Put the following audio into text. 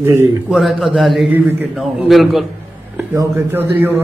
جی جی۔ کورا کدے لیڈی بھی گھننا ہونا۔ بالکل۔ کیونکہ چودھری اور